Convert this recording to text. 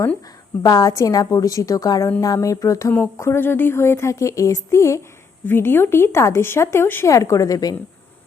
বা চেনা পরিচিত কারণ নামের প্রথম অক্ষরও যদি হয়ে থাকে এস দিয়ে, ভিডিওটি তাদের সাথেও শেয়ার করে দেবেন।